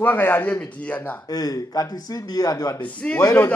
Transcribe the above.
Kubanga yali emitiyana. Kati Cindy ye yandiwadde ki? Cindy.